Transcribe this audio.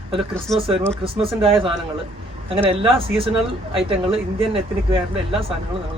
അതുപോലെ ക്രിസ്മസ് വരുമ്പോൾ ക്രിസ്മസിന്റെ ആയ സാധനങ്ങൾ, അങ്ങനെ എല്ലാ സീസണൽ ഐറ്റങ്ങൾ, ഇന്ത്യൻ എത്നിക് വെയറിന്റെ എല്ലാ സാധനങ്ങളും ഞങ്ങൾ.